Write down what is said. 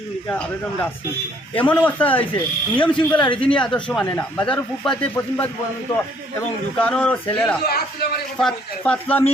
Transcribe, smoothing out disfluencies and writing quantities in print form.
আবেদন রাখছি। এমন অবস্থা হয়েছে, নিয়ম শৃঙ্খলা রীতি আদর্শ মানে না। বাজারের পূব পাতে পশ্চিম পাত পর্যন্ত এবং দোকানের ছেলেরা পাতলামি।